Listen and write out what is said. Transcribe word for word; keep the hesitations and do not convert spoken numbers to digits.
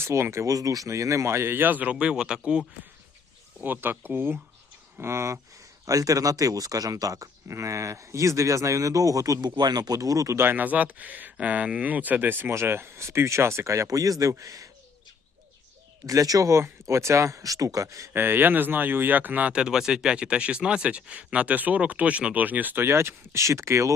Заслонки воздушної немає. Я зробив отаку, отаку е, альтернативу, скажімо так. Е, їздив я з нею недовго, тут буквально по двору, туди і назад. Е, ну, це десь, може, з півчасика я поїздив. Для чого оця штука? Е, Я не знаю, як на Т двадцять п'ять і Т шістнадцять, на Т сорок точно должні стоять щітки.